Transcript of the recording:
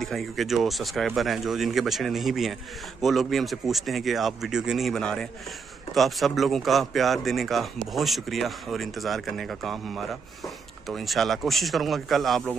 दिखाई, क्योंकि जो सब्सक्राइबर हैं, जो जिनके बछड़े नहीं भी हैं, वो लोग भी हमसे पूछते हैं कि आप वीडियो क्यों नहीं बना रहे हैं। तो आप सब लोगों का प्यार देने का बहुत शुक्रिया और इंतज़ार करने का काम हमारा। तो इंशाल्लाह कोशिश करूँगा कि कल आप लोगों।